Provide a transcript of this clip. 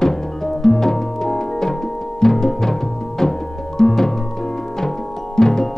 (no speech)